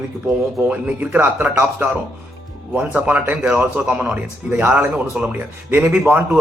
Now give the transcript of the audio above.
போவோம் போவோம். இன்னைக்கு இருக்கிற அத்தனை top ஸ்டாரும் once upon a time they're also common audience. இதை யாராலுமே ஒன்றும் சொல்ல முடியாது. They may be born to.